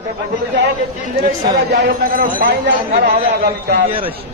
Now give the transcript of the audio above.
যাই হোক, এই 3 দিনের খেলা যাই হোক না কেন, ফাইনাল খেলা হবে আগামীকাল। ক্লিয়ার আসে।